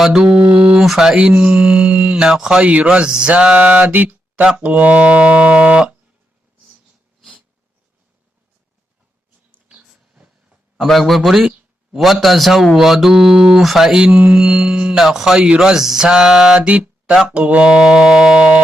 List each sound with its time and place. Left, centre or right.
0.2 s music: centre
0.8 s music: centre
1.4 s music: centre
2.6 s a sound: right
9.6 s a sound: centre
10.8 s a man's voice: centre
12.7 s music: centre
14.1 s a sound: right
14.3 s music: centre
16.6 s mantra: right
17.2 s music: centre